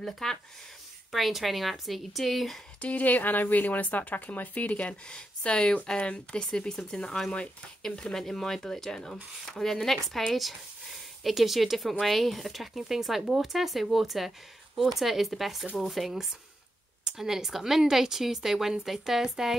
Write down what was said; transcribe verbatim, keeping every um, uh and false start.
Look at. Brain training I absolutely do, do, do, and I really want to start tracking my food again. So um, this would be something that I might implement in my bullet journal. And then the next page, it gives you a different way of tracking things like water. So water, water is the best of all things. And then it's got Monday, Tuesday, Wednesday, Thursday.